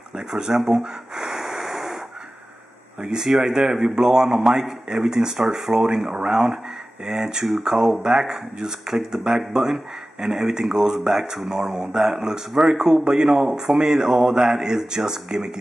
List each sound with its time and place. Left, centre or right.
0.3 s speech: centre
0.6 s gasp: centre
3.1 s a man's voice: centre